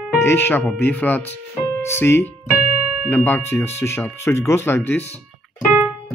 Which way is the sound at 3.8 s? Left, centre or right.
Left.